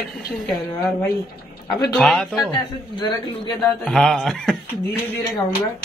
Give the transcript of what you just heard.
क्यों कह रहे हो यार भाई? अबे दो एक साथ ऐसे जरा लुके दांत। हाँ। धीरे धीरे खाऊंगा।